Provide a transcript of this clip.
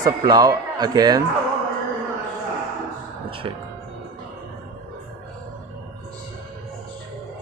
Flow again. Check.